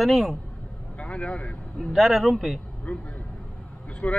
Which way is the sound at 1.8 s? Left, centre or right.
Centre.